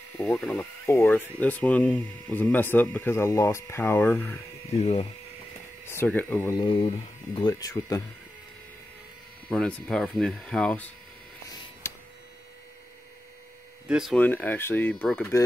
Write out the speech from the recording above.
We're working on the fourth. This one was a mess up because I lost power due to a circuit overload glitch with the running some power from the house. This one actually broke a bit.